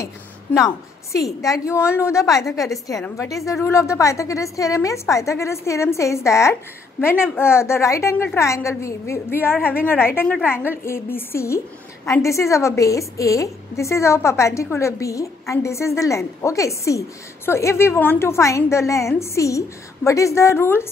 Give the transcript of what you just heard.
Now see that you all know the Pythagoras theorem. What is the rule of the Pythagoras theorem is? Pythagoras theorem says that when the right angle triangle, we are having a right angle triangle ABC, and this is our base A, this is our perpendicular B, and this is the length, okay, C. So if we want to find the length C, what is the rule?